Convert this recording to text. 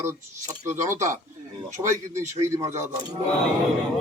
ছাত্র জনতা সবাইকে তিনি শহীদ মর্যাদা দান করুন।